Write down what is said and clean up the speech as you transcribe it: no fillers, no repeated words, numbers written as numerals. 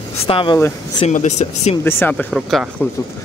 Ставили в 70-х роках, коли тут.